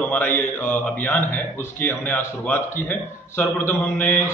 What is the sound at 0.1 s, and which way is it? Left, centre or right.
A man's voice, left.